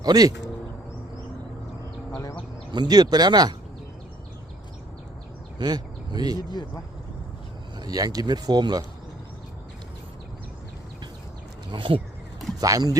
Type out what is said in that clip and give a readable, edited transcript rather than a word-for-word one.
เอาดิ อะไรวะ มันยืดไปแล้วนะ เฮ้ยเฮ้ย ยืดยืดวะ แยงกินเม็ดโฟมเหรอ เอา สายมัน